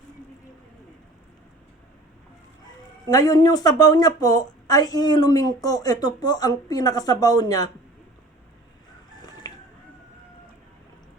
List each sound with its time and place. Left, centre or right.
3.1 s a woman's voice: centre